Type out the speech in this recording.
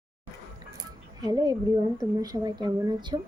Hello everyone, তোমরা সবাই কেমন আছো?